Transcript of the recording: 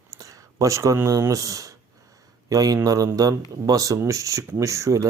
Başkanlığımız yayınlarından basılmış çıkmış şöyle.